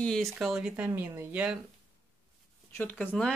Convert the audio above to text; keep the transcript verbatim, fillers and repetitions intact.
Я искала витамины. Я четко знаю,